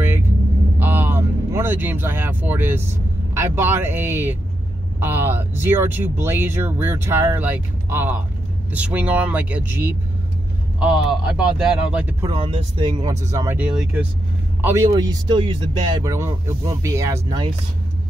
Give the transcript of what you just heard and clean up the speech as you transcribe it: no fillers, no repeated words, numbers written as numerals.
Rig. One of the dreams I have for it is I bought a ZR2 Blazer rear tire, like the swing arm, like a Jeep. I bought that. I would like to put it on this thing once it's on my daily, because I'll be able to still use the bed, but it won't be as nice.